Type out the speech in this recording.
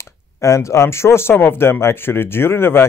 And I'm sure some of them actually during the